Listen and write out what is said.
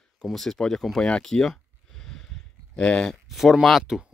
Como vocês podem acompanhar aqui, ó. Formato.